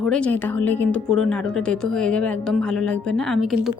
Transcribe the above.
ভরে যায় তাহলে কিন্তু পুরো নাড়ুটা তেতো হয়ে যাবে, একদম ভালো লাগবে না। আমি কিন্তু